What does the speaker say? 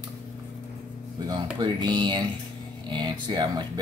We're gonna put it in and see how much better.